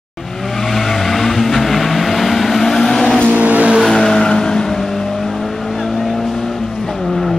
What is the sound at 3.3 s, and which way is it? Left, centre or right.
Vehicle, right.